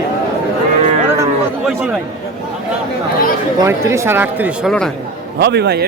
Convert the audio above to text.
35 আর 38 হলো না? হবে ভাই।